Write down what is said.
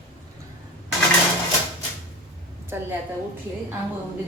चालले आता, उठले, आंघोळ वगैरे.